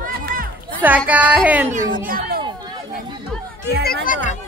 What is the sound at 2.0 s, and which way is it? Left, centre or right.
Speech, right.